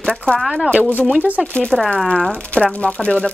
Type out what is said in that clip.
Da Clara. Eu uso muito isso aqui pra arrumar o cabelo da